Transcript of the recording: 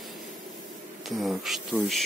Так, что еще?